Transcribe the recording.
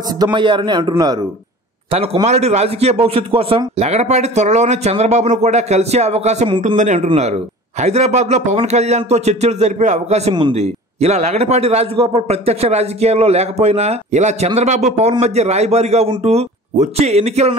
సిద్ధమయ్యారని అంటున్నారు. తన కుమారుడి రాజకీయ భవిష్యత్తు కోసం లగడపాటి త్వరలోనే చంద్రబాబును కూడా కలిసే అవకాశం ఉంటుందని అంటున్నారు. హైదరాబాద్ లో పవన్ కళ్యాణ్ తో చర్చలు జరిపే అవకాశం ఉంది. ఇలా లగడపాటి రాజగోపాల్ ప్రత్యక్ష రాజకీయాల్లో లేకపోయినా ఇలా చంద్రబాబు పవన్ మధ్య రాయబారిగా ఉంటూ వచ్చే ఎన్నికల